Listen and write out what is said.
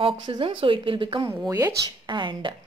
Oxygen, so it will become OH and.